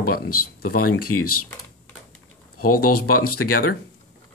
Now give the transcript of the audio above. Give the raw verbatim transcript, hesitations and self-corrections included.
Buttons, the volume keys. Hold those buttons together.